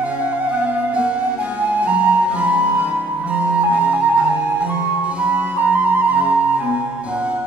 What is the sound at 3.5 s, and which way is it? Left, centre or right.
Flute, right.